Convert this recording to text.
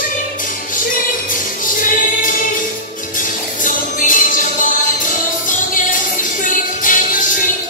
Shrink, shrink, shrink. Don't read your Bible, forget to pray, and you shrink.